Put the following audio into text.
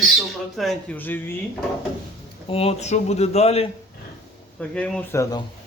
100% живі. От, що буде далі? Так я йому все дам.